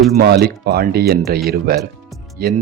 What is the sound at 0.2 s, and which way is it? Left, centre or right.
Speech, right.